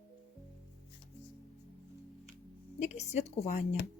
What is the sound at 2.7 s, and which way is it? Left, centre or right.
Speech, left.